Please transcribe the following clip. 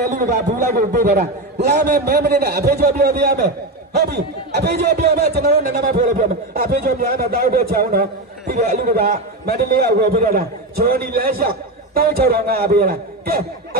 လူကဘူးလောက်ကိုပေးထားတာလာမယ်မဲမနေနဲ့အဖေကျော်ပြောပြရမယ်ဟုတ်ပြီအဖေကျော်ပြောမယ်ကျွန်တော်တို့နန္ဒမဖေလို့ပြောမယ်အဖေကျော်များမယ်တောက်တဲ့ချောင်းနော်ဒီကအလူကမန္တလေးကဝယ်ပေးတာဂျော်နီလမ်းလျှောက်16500ပေးရတာကဲ။